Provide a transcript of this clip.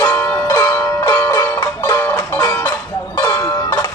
(no speech)